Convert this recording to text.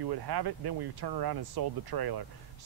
You would have it, then we turn around and sold the trailer.